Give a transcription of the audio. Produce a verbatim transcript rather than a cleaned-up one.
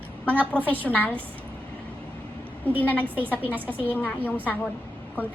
Mga professionals, hindi na nagstay sa Pinas kasi nga yung sahod.